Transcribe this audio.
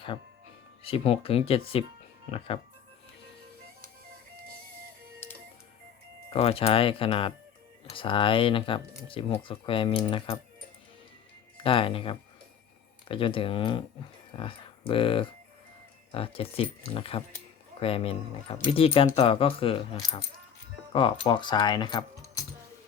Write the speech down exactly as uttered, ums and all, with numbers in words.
ครับ สิบหกถึงเจ็ดสิบ นะครับ ก็ใช้ขนาด สายนะครับ สิบหก square มิลนะครับ ได้นะครับ ไปจนถึง เบอร์ เจ็ดสิบ นะครับ square มิลนะครับ วิธีการต่อก็คือนะครับ ก็ปอกสายนะครับ